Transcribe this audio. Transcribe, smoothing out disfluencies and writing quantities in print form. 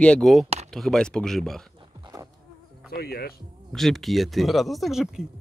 Biegu to chyba jest po grzybach. Co jesz? Grzybki je ty. Radosne grzybki.